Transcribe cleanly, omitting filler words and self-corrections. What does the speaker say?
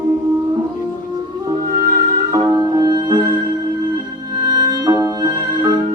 (no speech)